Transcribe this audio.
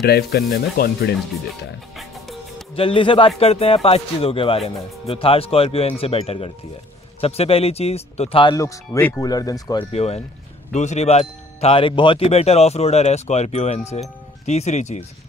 Drive करने में confidence भी देता है। जल्दी से बात करते हैं 5 चीज़ों के बारे में जो थार स्कॉर्पियो एन से बेटर करती है। सबसे पहली चीज़ तो Thar looks way cooler than Scorpio N. दूसरी बात, थार एक बहुत ही better of roader है स्कॉर्पियो एन से। तीसरी चीज़,